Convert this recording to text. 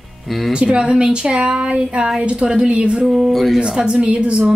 Que provavelmente é a editora do livro Original. Nos Estados Unidos ou